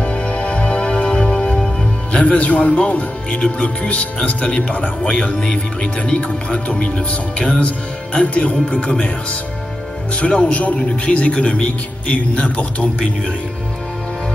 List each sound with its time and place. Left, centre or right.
0.0 s music: left
2.1 s speech: left
10.4 s speech: left